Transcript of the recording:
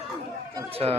Acha.